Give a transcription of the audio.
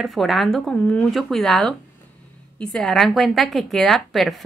Perforando con mucho cuidado y se darán cuenta que queda perfecto.